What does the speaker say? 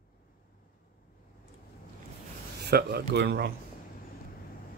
Felt that going wrong.